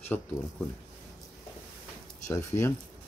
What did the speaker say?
شطورة كلي. شايفين؟